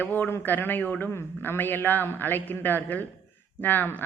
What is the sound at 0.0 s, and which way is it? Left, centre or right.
A woman's voice, left.